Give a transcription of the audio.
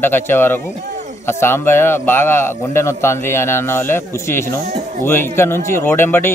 వచ్చే వరకు ఆ సాంబయ్య బాగా గుండె నొత్తాంది అని అన్న వాళ్ళే కృషి చేసినాం. ఇక్కడ నుంచి రోడ్ ఎంబడి.